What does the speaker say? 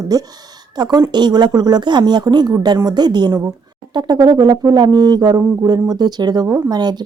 তখন এই গোলাপ ফুলগুলোকে আমি এখন এই গুড়টার মধ্যে দিয়ে নেবো। একটা একটা করে গোলাপ ফুল আমি গরম গুড়ের মধ্যে ছেড়ে দেবো, মানে।